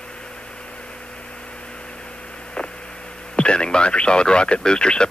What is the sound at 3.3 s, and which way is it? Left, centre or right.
Radio, left.